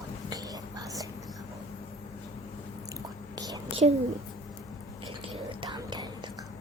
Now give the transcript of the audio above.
กดเขียนมาเสร็จครับ กดเขียนชื่อ เขียนชื่อตามใจเลยนะครับ